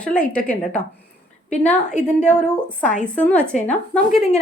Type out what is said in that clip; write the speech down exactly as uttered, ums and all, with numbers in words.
ലൈറ്റൊക്കെ ഉണ്ട് കേട്ടോ. പിന്നെ ഇതിന്റെ ഒരു സൈസ് എന്ന് വെച്ച് കഴിഞ്ഞാൽ നമുക്കിതിങ്ങനെ.